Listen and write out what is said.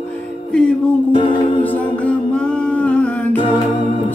ivunguza ngamandla.